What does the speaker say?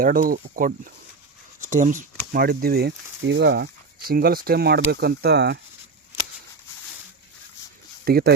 ಎರಡು ಸ್ಟೆಮ್ಸ್ ಮಾಡಿದ್ದೀವಿ. ಈಗ ಸಿಂಗಲ್ ಸ್ಟೆಮ್ ಮಾಡಬೇಕಂತ ತೆಗಿತಾ.